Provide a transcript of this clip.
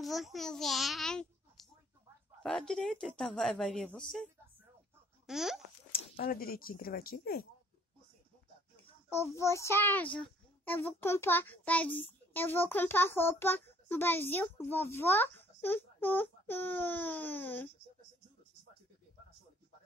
Fala direito, ele vai ver você. Hum? Fala direitinho que ele vai te ver. Eu vou, Sérgio, eu vou comprar roupa no Brasil, vovó.